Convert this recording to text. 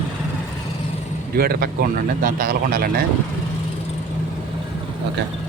Divider పక్క ఉండండి, దాన్ని తగలకుండా వెళ్ళండి. ఓకే.